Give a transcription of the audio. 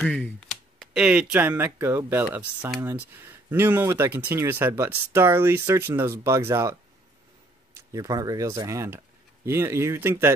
B. A Chimecho, Bell of Silence. Numel with that continuous headbutt. Starly searching those bugs out. Your opponent reveals their hand. You think that